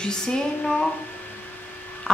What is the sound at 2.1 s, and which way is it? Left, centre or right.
Frog, left.